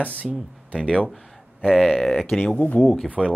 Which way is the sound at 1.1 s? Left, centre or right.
Centre.